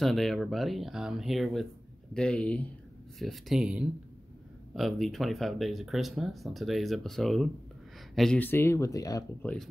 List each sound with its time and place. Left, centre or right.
0.0 s speech: centre